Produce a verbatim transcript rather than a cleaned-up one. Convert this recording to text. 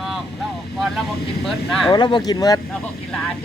องเราออกก่อนเราบ่กินเบิดนะ โอ้เราบ่กินเมิด เราบ่กินหลาย